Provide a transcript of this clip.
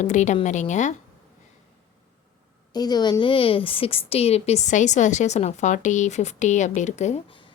கிரீடம் மாதிரிங்க. இது வந்து 60 ருபீஸ். சைஸ் வரிசையாக சொன்னாங்க. 40, 50 அப்படி இருக்குது.